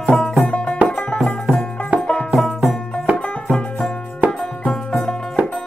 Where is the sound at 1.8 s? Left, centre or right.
Left.